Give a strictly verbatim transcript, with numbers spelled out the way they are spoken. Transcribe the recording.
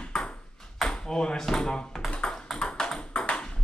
Oh, nice slow down.